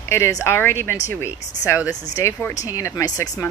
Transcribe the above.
It has already been 2 weeks, so this is day 14 of my 6-month